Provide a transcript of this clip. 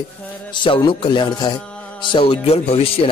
સૌનું કલ્યાણ થાય, સૌ ઉજ્જવલ ભવિષ્ય.